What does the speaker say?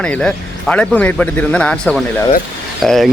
அழைப்பும் ஏற்படுத்தியிருந்தேன், answer பண்ணல அவர்.